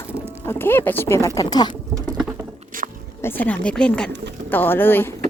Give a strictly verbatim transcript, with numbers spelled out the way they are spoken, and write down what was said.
โอเค ไป Spielplatz กันค่ะ ไปสนามเด็กเล่นกัน ต่อเลย